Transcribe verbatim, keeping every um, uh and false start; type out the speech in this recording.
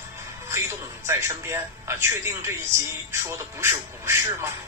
黑洞在身边啊！确定这一集说的不是股市吗？